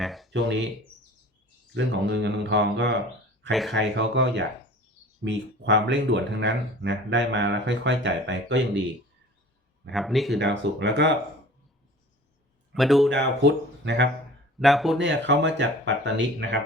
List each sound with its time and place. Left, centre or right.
0.0 s a sound: centre
0.3 s speech: right
1.7 s speech: right
3.5 s speech: centre
3.8 s speech: right
9.9 s speech: centre
10.4 s speech: right
12.7 s speech: centre
13.1 s speech: right
14.6 s speech: centre
14.9 s speech: right